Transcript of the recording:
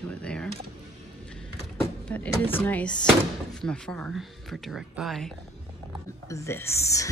To it there. But it is nice from afar for DirectBuy. This.